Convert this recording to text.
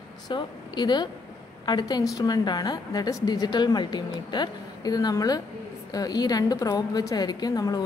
So ഇത് അടുത്ത instrument ആണ്, that is digital multimeter. ഇത് നമ്മൾ ഈ രണ്ട് പ്രോബ് വെച്ചായിരിക്കും നമ്മൾ.